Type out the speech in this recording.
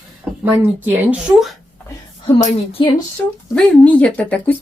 Манікеншу. Манікеншу. Ви вмієте таку.